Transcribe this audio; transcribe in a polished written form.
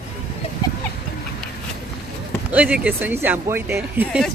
어저께 선희 씨 안 보이대.